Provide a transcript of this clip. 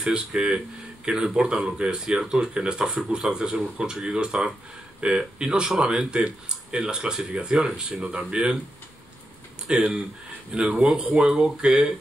Que no importan. Lo que es cierto es que en estas circunstancias hemos conseguido estar, y no solamente en las clasificaciones, sino también en el buen juego que